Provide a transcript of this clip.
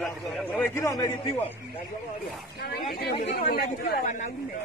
Na wengine wamelipiwa. Wengine wamelipiwa wanaume.